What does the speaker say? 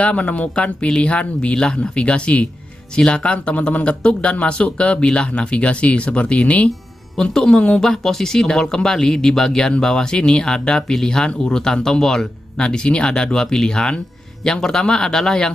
Menemukan pilihan bilah navigasi. Silakan teman-teman ketuk dan masuk ke bilah navigasi seperti ini. Untuk mengubah posisi tombol kembali, di bagian bawah sini ada pilihan urutan tombol. Nah, di sini ada dua pilihan. Yang pertama adalah yang